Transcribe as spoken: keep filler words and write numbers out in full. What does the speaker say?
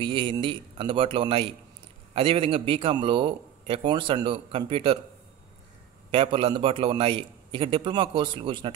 B A Hindi అందుబాటులో ఉన్నాయి. అదేవిధంగా బీకామ్లో accounts and computer పేపర్లు అందుబాటులో ఉన్నాయి. ఇక డిప్లొమా కోర్సులు వచ్చినట్లు.